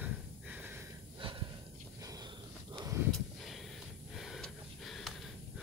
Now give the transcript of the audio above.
(no speech)